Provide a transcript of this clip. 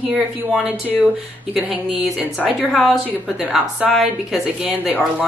Here if you wanted to. You can hang these inside your house. You can put them outside because again, they are